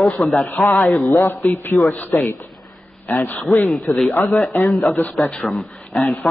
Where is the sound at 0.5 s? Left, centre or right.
Left.